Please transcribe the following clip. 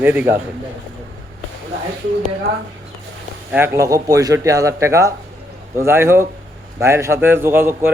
এদিকে আসেন। 1,65,000 টাকা। তো যাই হোক, ভাইয়ের সাথে যোগাযোগ করে।